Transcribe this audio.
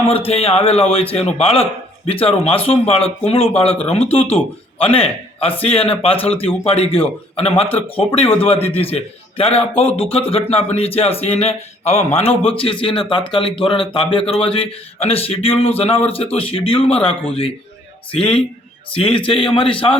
અર્થે અહીંયા આવેલા હોય છે. એનું બાળક બિચારું માસૂમ બાળક, કુમળું બાળક રમતું હતું અને આ સિંહ એને પાછળથી ઉપાડી ગયો અને માત્ર ખોપડી વધવા દીધી છે. ત્યારે આ બહુ દુઃખદ ઘટના બની છે. આ સિંહને, આવા માનવભક્ષી સિંહને તાત્કાલિક ધોરણે તાબે કરવા જોઈએ અને શિડ્યુલનું જનાવર છે તો શિડ્યુલમાં રાખવું જોઈએ. સિંહ છે એ અમારી શાન.